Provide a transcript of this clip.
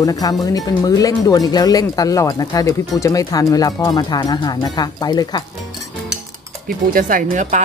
นะคะ มื้อนี้เป็นมื้อเร่งด่วนอีกแล้วเร่งตลอดนะคะ เดี๋ยวพี่ปูจะไม่ทันเวลาพ่อมาทานอาหารนะคะ ไปเลยค่ะ พี่ปูจะใส่เนื้อปลา